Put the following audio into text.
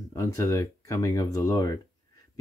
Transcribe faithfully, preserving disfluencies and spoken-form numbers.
unto the coming of the Lord.